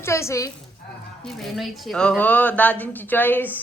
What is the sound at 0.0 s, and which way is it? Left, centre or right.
A woman's voice, centre.